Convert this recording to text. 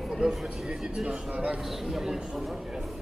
Φαντάζομαι έτσι hier geht's nach Aragvi.